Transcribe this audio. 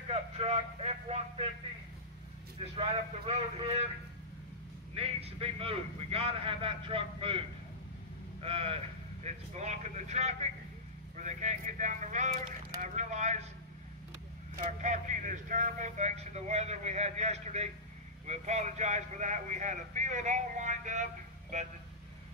Pickup truck, F-150, just right up the road here, needs to be moved. We got to have that truck moved. It's blocking the traffic where they can't get down the road. I realize our parking is terrible thanks to the weather we had yesterday. We apologize for that. We had a field all lined up, but